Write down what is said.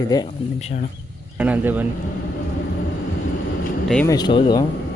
ಇದೆ. ಒಂದು ನಿಮಿಷ ಅಣ್ಣ, ಅಣ್ಣ ಅಂದೆ ಬನ್ನಿ. ಟೈಮ್ ಎಷ್ಟು? ಹೌದು.